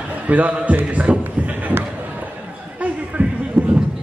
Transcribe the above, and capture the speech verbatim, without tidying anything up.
Cuidado, non chegues aí. Ai, que.